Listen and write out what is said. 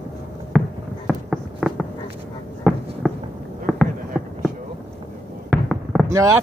They're creating a heck of a show. Now,